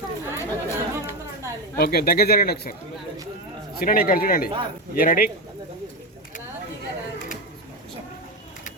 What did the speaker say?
Okay, దగ్గర జరగండి ఒకసారి. సిరణి, ఇక్కడ చూడండి. ఏ రెడీ?